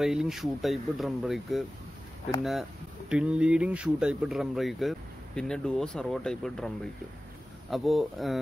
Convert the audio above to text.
Trailing shoe type drum brake, പിന്നെ twin leading shoe type drum brake, പിന്നെ duo servo type drum brake. അപ്പോൾ